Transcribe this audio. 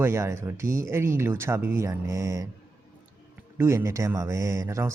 ရတယ်ဆိုတော့ဒီအဲ့ဒီလိုချပြီးပြီးတာနဲ့သူ့ရဲ့နှစ်ထဲမှာပဲ။